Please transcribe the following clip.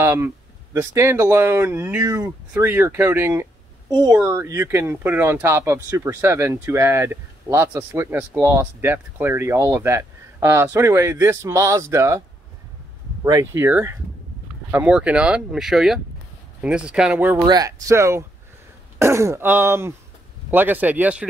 The standalone new 3-year coating, or you can put it on top of Super 7 to add lots of slickness, gloss, depth, clarity, all of that. So anyway, this Mazda right here, I'm working on. Let me show you. And this is kind of where we're at. So, like I said, yesterday,